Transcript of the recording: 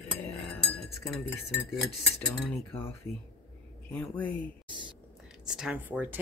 Yeah, that's gonna be some good stony coffee. Can't wait. It's time for a